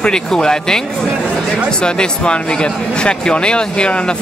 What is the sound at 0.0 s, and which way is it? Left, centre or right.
Speech, centre.